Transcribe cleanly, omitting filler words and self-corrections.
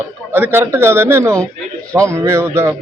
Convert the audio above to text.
అది కరెక్ట్ కాదని నేను.